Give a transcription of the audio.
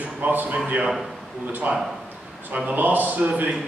Different parts of India all the time. So I'm the last serving